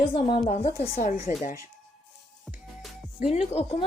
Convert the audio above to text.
Zamandan da tasarruf eder. Günlük okuma.